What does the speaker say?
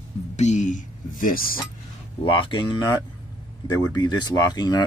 be this locking nut. There would be this locking nut.